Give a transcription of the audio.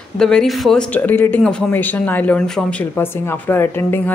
The very first relating affirmation I learned from Shilpa Singh after attending her